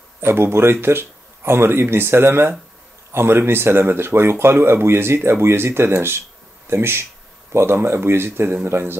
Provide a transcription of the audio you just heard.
Ebu Bureyd'tir. Amr İbni Seleme, Amr İbni Seleme'dir. Ve yukalu Ebu Yezid, Ebu Yezid de denir. Demiş. Bu adama Ebu Yezid de denir aynı zamanda.